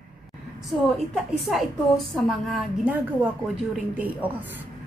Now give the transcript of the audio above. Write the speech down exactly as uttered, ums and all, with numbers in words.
So, ita, isa ito sa mga ginagawa ko during day off.